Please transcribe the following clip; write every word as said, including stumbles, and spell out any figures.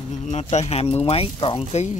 Nó tới hai mươi mấy con ký.